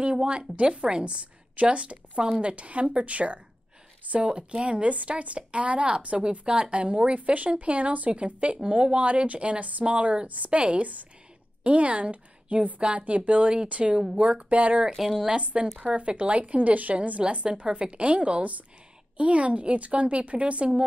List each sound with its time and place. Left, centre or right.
0.0 s a woman's voice: right
4.0 s a sound: right
4.3 s a woman's voice: right
4.8 s a woman's voice: right
7.2 s a woman's voice: right
9.0 s a woman's voice: right
10.2 s a woman's voice: right
10.5 s a woman's voice: right
14.9 s a woman's voice: centre
15.3 s a woman's voice: right
16.3 s a woman's voice: right
17.2 s a woman's voice: right